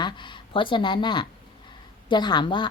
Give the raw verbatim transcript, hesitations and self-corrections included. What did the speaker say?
เพราะฉะนั้นน่ะ จะถามว่า